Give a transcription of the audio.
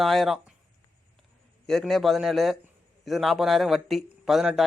1000 ஏற்கனவே 17, இது 40,000 வட்டி 18,000.